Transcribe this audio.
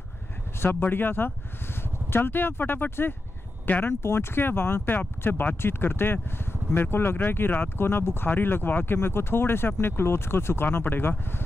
सब बढ़िया था। चलते हैं फटाफट से कैरन पहुंच के वहाँ पे आपसे बातचीत करते हैं। मेरे को लग रहा है कि रात को ना बुखारी लगवा के मेरे को थोड़े से अपने क्लोथ्स को सुखाना पड़ेगा।